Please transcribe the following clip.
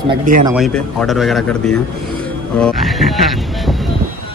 McD है ना, वहीं पे ऑर्डर वगैरह कर दिए हैं। और।